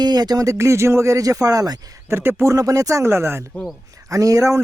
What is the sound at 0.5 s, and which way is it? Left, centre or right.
Speech, right.